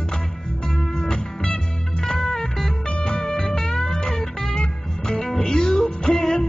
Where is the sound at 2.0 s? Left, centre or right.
Left.